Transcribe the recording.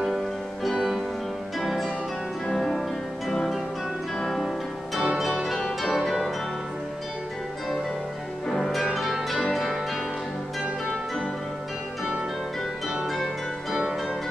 (no speech)